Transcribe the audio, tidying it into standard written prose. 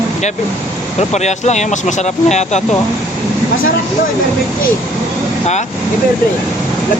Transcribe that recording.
Kaya, pero parehas lang eh. Mas masarap na yata to. Masarap to, Everbread eh. Ha? Everbread.